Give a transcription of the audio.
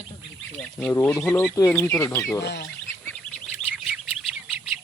রোদ হলেও তো এর ভিতরে ঢোকে ওরা। হ্যাঁ।